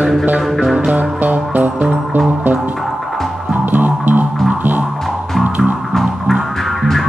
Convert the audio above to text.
(no speech)